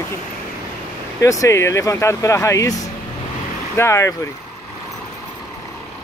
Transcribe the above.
Eu sei, é levantado pela raiz da árvore.